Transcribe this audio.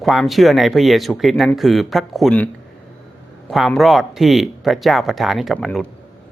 ความเชื่อในพระเยซูคริสต์นั้นคือพระคุณ ความรอดที่พระเจ้าประทานให้กับมนุษย์